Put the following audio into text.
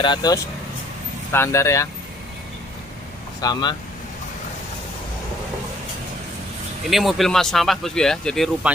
300 standar ya. Sama. Ini mobil mas sampah bosku ya. Jadi rupanya.